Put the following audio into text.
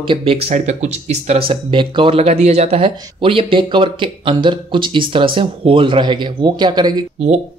के back side पे कुछ इस तरह से बैक कवर लगा दिया जाता है और ये बैक कवर के अंदर कुछ इस तरह से होल रहेंगे। वो क्या करेगी, वो